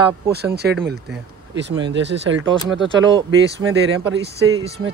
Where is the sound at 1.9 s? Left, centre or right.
Right.